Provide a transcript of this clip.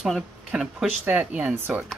Want to kind of push that in so it